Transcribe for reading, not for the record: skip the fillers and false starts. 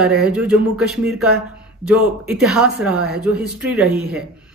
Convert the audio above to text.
रहे हैं, जो जम्मू कश्मीर का जो इतिहास रहा है, जो हिस्ट्री रही है।